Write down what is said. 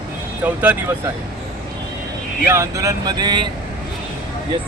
चौथा दिवस आहे. या आंदोलनमध्ये.